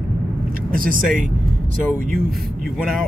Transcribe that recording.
Let's just say, so you went out.